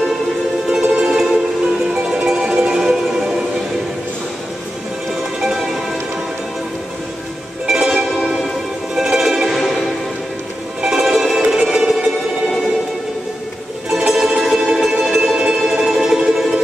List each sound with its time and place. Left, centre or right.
0.7 s music: centre
7.6 s music: centre
11.8 s music: centre
13.9 s music: centre
15.3 s music: centre
15.8 s music: centre